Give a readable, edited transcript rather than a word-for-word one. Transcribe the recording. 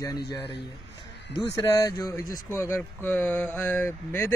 जानी जा रही है। दूसरा जो जिसको अगर मैदे।